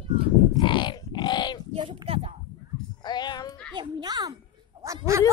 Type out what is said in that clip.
Я уже показала. И в нем вот.